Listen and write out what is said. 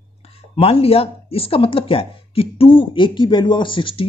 मान लिया, इसका मतलब क्या है कि 2a की वैल्यू अगर 60।